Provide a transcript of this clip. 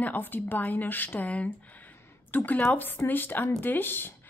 Auf die Beine stellen. Du glaubst nicht an dich.